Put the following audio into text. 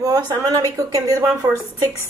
I'm gonna be cooking this one for 6